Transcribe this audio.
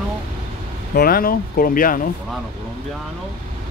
Nolano? Colombiano? Nolano colombiano.